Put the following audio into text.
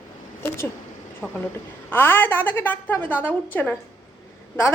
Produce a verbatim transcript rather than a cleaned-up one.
দেখছো সকালে উঠে আয়, দাদাকে ডাকতে হবে, দাদা উঠছে না। দাদা।